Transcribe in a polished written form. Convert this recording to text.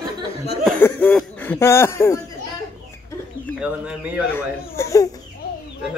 Eso no es mío, le voy a decir.